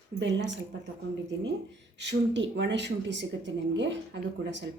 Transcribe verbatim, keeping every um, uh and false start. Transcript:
ಬೆಲ್ಲ ಸ್ವಲ್ಪ ತೊಗೊಂಡಿದ್ದೀನಿ. ಶುಂಠಿ, ಒಣ ಶುಂಠಿ ಸಿಗುತ್ತೆ ನಿಮಗೆ, ಅದು ಕೂಡ ಸ್ವಲ್ಪ.